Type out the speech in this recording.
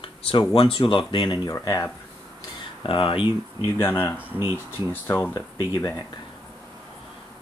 So once you logged in your app, you're gonna need to install the piggyback.